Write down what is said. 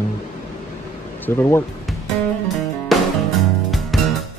See if it'll work.